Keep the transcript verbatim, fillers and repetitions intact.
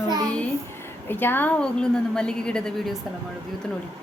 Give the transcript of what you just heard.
ನೋಡಿ, ಯಾವಾಗಲೂ ನಾನು ಮಲ್ಲಿಗೆ ಗಿಡದ ವೀಡಿಯೋಸ್ ಎಲ್ಲ ಮಾಡೋದು. ಇವತ್ತು ನೋಡಿ.